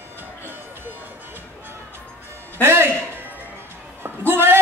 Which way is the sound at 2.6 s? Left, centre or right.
Right.